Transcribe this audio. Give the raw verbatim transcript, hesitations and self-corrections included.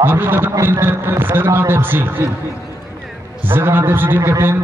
अभी Jagannath F C Jagannath F C team captain.